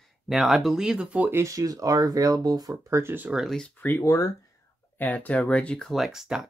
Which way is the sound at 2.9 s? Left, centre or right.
Right.